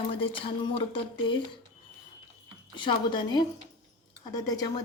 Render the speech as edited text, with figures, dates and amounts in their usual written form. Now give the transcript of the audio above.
त्यामध्ये छान मुरतात ते साबुदाणे. आता त्याच्यामध्ये.